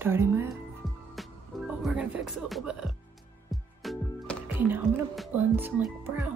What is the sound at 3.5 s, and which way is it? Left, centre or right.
Music, centre.